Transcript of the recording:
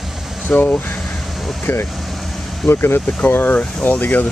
So, okay, looking at the car, all the other